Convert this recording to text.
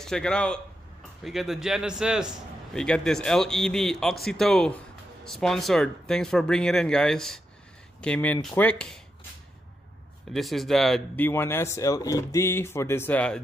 Check it out. We got the Genesis. We got this LED Auxito sponsored. Thanks for bringing it in, guys. Came in quick. This is the D1S LED for this.